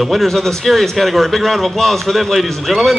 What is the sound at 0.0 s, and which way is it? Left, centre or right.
A man's voice, centre.